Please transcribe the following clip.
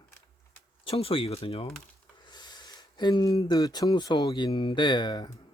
청소기거든요. 핸드 청소기인데.